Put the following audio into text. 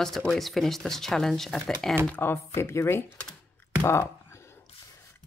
To always finish this challenge at the end of February, but